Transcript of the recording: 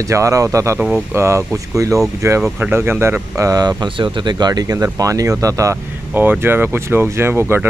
जा रहा होता था तो वो कुछ कोई लोग जो है वो खड्डों के अंदर फंसे होते थे, गाड़ी के अंदर पानी होता था और जो है वो कुछ लोग जो हैं वो गटर।